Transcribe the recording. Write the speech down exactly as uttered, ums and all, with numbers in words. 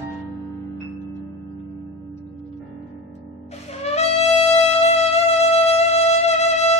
(no speech)